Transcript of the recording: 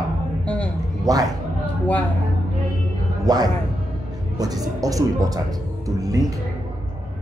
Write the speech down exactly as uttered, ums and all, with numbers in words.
Mm. Why? Why? Why? But it's also important to link.